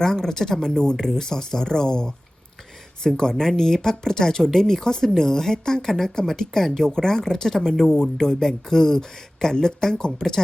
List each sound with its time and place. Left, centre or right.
0.0 s speech: centre
3.2 s speech: left